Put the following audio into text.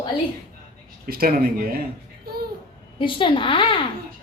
ಅಲ್ಲಿ. ಇಷ್ಟನಾ ನಿಂಗೆ? ಇಷ್ಟನಾ?